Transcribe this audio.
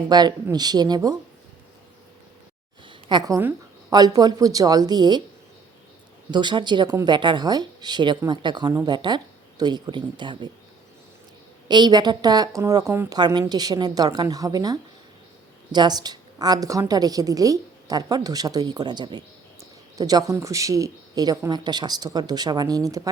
একবার মিশিয়ে নেব। এখন অল্প অল্প জল দিয়ে ধোসার যেরকম ব্যাটার হয় সেরকম একটা ঘন ব্যাটার তৈরি করে নিতে হবে। এই ব্যাটারটা কোনো রকম ফার্মেন্টেশনের দরকার হবে না, জাস্ট আধ ঘন্টা রেখে দিলেই তারপর ধোসা তৈরি করা যাবে। তো যখন খুশি এইরকম একটা স্বাস্থ্যকর ধোসা বানিয়ে নিতে পারে।